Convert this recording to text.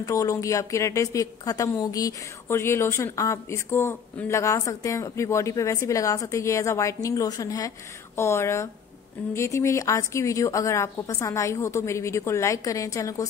Control होंगी, आपकी redness भी ख़त्म होगी। और ये लोशन आप इसको लगा सकते हैं अपनी बॉडी पे, वैसे भी लगा सकते हैं। ये as a whitening lotion है। और ये थी मेरी आज की वीडियो। अगर आपको पसंद आई हो तो मेरी वीडियो को लाइक करें, चैनल को।